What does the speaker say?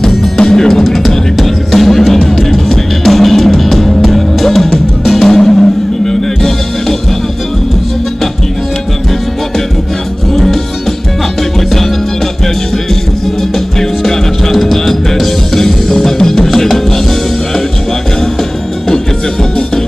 Eu vou pra farra e quase sempre volto vivo sem levar nada. O meu negócio é botar no bolso, aqui no sertanejo bota é no cartucho. A playboyzada toda pede benção, tem uns caras chatos lá até de trança. Eu chego falando pra eu devagar, porque se for com tudo.